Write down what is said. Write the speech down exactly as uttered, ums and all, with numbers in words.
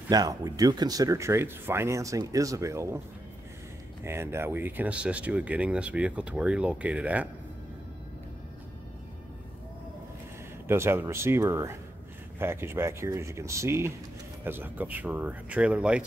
Now, we do consider trades. Financing is available, and uh, we can assist you with getting this vehicle to where you're located at. It does have the receiver package back here, as you can see. Has hookups for trailer lights.